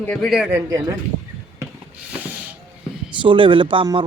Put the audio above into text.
Video. চলে বেলে পাম।